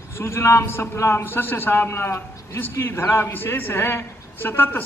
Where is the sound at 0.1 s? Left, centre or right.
Left.